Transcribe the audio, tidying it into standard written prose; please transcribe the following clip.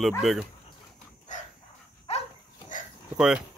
Little bigger. Okay.